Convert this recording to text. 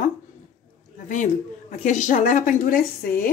Tá vendo? Aqui a gente já leva pra endurecer.